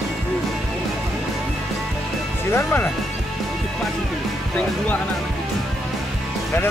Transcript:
Siran mana? Itu pas itu, dengan dua anak-anak.